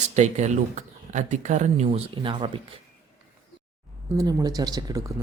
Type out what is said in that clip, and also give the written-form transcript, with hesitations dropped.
Take a look at the current news in Arabic. ഇന്ന് നമ്മൾ ചർച്ചയ്ക്കെടുക്കുന്നത്.